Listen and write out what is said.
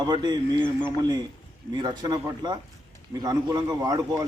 కాబట్టి మమ్మల్ని మీ రక్షణ పట్ల మీకు అనుకూలంగా వాడుకోవాలి.